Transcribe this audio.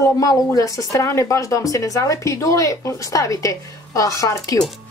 Malo ulja sa strane, baš da vam se ne zalepi, i dole stavite hartiju.